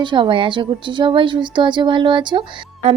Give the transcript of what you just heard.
সবাই? আশা করছি সবাই সুস্থ আছো, ভালো আছো। আমি।